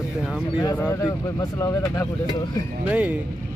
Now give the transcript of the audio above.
हैं हम भी और आप भी। कोई मसला हो गया तो मैं को नहीं।